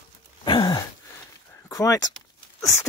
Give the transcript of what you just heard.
Quite